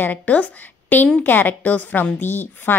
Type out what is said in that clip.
Characters, 10 characters from the file.